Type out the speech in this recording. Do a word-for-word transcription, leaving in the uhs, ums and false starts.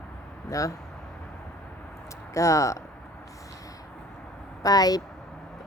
เนาะ ก็ ไป